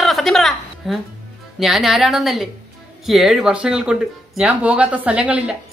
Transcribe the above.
സത്യം പറ. ഞാൻ ആരാണെന്നല്ലേ? 7 വർഷങ്ങൾ കൊണ്ട് ഞാൻ പോകാത്ത സ്ഥലങ്ങളില്ല.